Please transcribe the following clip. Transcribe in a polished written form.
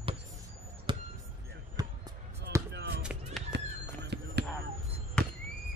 Yeah. Oh no.